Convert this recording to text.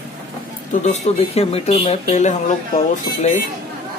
तो दोस्तों देखिए, मीटर में पहले हम लोग पावर सप्लाई।